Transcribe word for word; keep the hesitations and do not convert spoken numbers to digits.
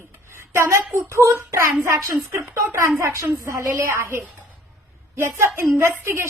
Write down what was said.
त्यामुळे कुठून transaction, crypto transaction झालेले आहेत याचं इन्व्हेस्टिगेशन.